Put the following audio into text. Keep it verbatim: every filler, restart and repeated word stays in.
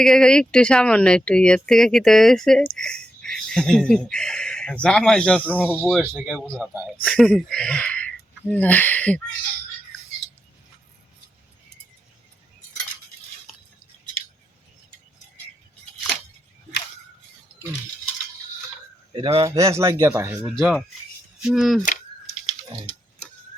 একটু সামান্য একটু ইয়ের থেকে কি তো হয়েছে। জামাই সবসময় বউয়ের থেকে বোঝা পায়। এটা হেস লাগিয়া তাহে, বুঝছো? হুম।